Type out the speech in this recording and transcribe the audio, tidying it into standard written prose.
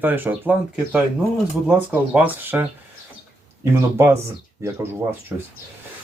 Що Атлант Китай. Ну, ось, будь ласка, у вас ще іменно баз, я кажу, у вас щось.